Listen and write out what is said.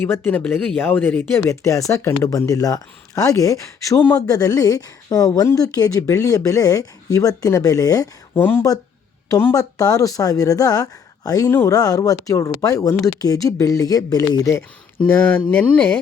ಇವತ್ತಿನ ಬೆಲೆಗೂ ಯಾವುದೇ ರೀತಿಯ ವ್ಯತ್ಯಾಸ ಕಂಡು ಬಂದಿಲ್ಲ. ಹಾಗೆ ಶಿವಮೊಗ್ಗದಲ್ಲಿ 1 ಕೆಜಿ ಬೆಳ್ಳಿಯ ಬೆಲೆ ಇವತ್ತಿನ ಬೆಲೆ 96,567 ರೂಪಾಯಿ 1 ಕೆಜಿ ಬೆಳ್ಳಿಗೆ ಬೆಲೆ ಇದೆ. ನಿನ್ನೆ.